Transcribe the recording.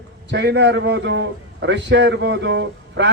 China ಇರ್ಬೋದು, Russia ಇರ್ಬೋದು, France.